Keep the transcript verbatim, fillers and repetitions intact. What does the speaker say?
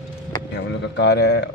ये हम लोग का कार है।